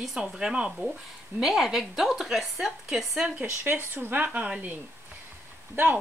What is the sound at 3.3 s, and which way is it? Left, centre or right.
Speech, right.